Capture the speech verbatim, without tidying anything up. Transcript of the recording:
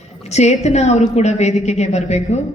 ಚೇತನ ಅವರು ಕೂಡ ವೇದಿಕೆಗೆ ಬರಬೇಕು.